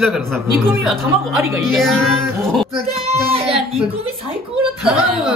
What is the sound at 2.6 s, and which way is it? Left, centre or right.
Speech, right.